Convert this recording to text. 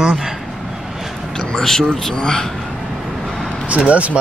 On. Got my shorts on. See, that's my